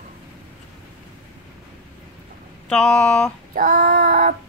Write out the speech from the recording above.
Co. Co.